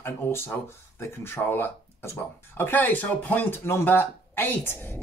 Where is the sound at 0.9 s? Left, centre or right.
Left.